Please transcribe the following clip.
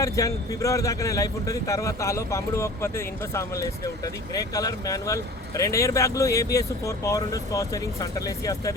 ఫిబ్రవరి దాకానే life ఉంటుంది. తర్వాత ఆలోపు అమ్ముడు పోకపోతే ఇనుప సామాన్లు వేస్తే ఉంటుంది. Grey colour, manual, రెండు ఎయిర్ బ్యాగ్లు, ABS, four power windows, power steering, central AC వస్తుంది.